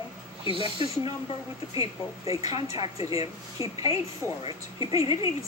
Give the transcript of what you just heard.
He left his number with the people. They contacted him. He paid for it. He paid. He didn't even